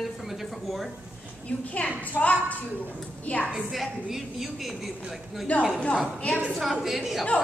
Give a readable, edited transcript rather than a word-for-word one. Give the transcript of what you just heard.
From a different ward? You can talk to, yes. Exactly, you gave the, like, no, you can't even No, no, talk. You can talk to any of them. No.